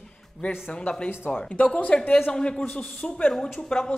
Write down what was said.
versão da Play Store. Então, com certeza, é um recurso super útil para